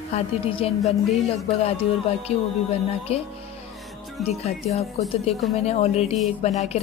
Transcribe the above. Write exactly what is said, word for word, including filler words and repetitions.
आधी डिजाइन बन गई, लगभग आधी और बाकी वो भी बना के दिखाती हूँ आपको। तो देखो मैंने ऑलरेडी एक बना के।